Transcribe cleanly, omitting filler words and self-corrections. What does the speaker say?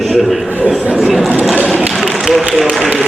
Живий просто.